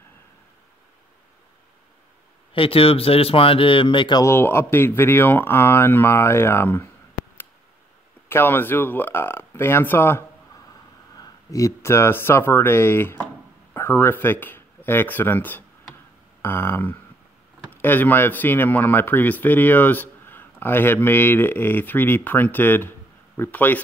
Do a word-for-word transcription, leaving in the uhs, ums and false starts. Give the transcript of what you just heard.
Hey Tubes, I just wanted to make a little update video on my um, Kalamazoo uh, bandsaw. It uh, suffered a horrific accident. Um, as you might have seen in one of my previous videos, I had made a three D printed replacement.